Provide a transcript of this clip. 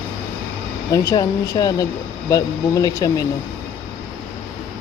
Ano siya, bumalik siya, men, no?